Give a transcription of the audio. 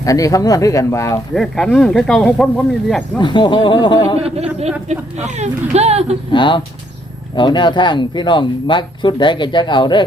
อันนี้คำนวณคือกันบ่าว เดี๋ยวกันคือเก่าของคนบ่มีเวียกเนาะ โอ้โหเอาแนวทางพี่น้องมักชุดใดก็จักเอาเด้อ